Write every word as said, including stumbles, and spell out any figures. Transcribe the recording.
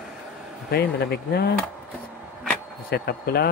Okay, malamig na. Set up ko lang.